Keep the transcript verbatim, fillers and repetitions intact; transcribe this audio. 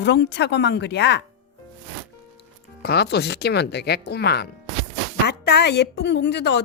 우렁차고만 그랴. 가수 시키면 되겠구만. 맞다. 예쁜 공주도.